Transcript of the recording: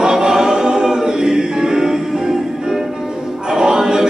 Hawaii. I wanna